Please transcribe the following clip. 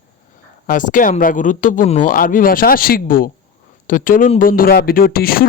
আজকে আমরা গুরুত্বপূর্ণ আরবি ভাষা শিখব। তো চলুন বন্ধুরা, ভিডিওটি শুরু।